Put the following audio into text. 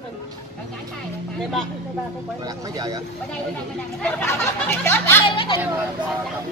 Đặt mấy giờ vậy?